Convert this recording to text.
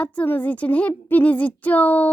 Yaptığınız için hepinizi çok.